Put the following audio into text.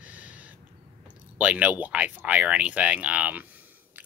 Like, no Wi-Fi or anything.